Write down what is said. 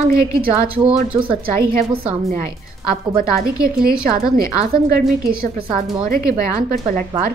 है कि जांच हो और जो सच्चाई है वो सामने आए। आपको बता दें कि अखिलेश यादव ने आजमगढ़ में केशव प्रसाद मौर्य के बयान पर पलटवार।